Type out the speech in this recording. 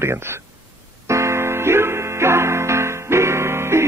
Audience. You got me.